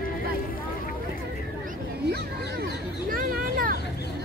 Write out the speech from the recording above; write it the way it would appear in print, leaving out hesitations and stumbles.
No, no, no.